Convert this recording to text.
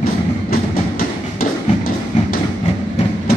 (no speech)